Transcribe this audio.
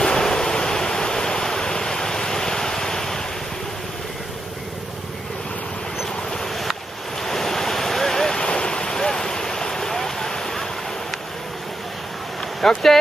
Akshay.